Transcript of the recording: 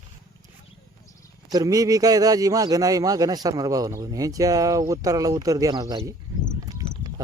तर मी बी काय दाजी मागं नाही, मागं नाही सरणार भावानं बहिणी, ह्यांच्या उत्तराला उत्तर देणार दाजी.